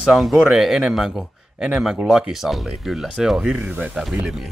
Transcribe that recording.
On gore enemmän kuin laki sallii, kyllä. Se on hirveetä filmiä.